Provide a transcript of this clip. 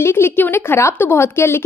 लिख लिख के उन्हें खराब तो बहुत किया, लेकिन।